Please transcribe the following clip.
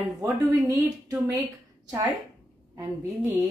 And what do we need to make chai? And we need